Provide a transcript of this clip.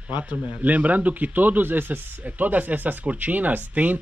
4 metros. Lembrando que todas essas cortinas têm